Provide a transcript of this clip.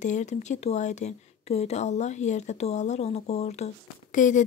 Deyirdim ki, dua edin. Göydə Allah, yerdə dualar onu qorurdu. Qeyd.